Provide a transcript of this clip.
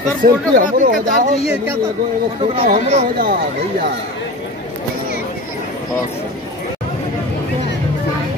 Selfie हमरो हो जाओ, एगो फोटो हमरो हो जाओ भैया। बस।